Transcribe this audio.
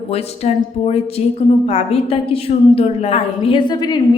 Western পরে যে কোনোভাবেই তাকে সুন্দর লাগে। আর মেহজাবিনের।